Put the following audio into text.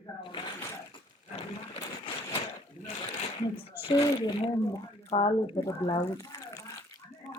Next இது வந்து இந்த காலில் போடுற ப்ளவுஸ்.